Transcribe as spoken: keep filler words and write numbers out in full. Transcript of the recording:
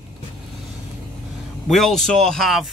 We also have